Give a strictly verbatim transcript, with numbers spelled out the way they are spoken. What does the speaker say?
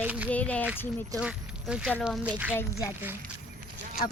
જઈ રહ્યા છીએ મિત્રો. તો ચલો, हम બેચરાજી જાતે.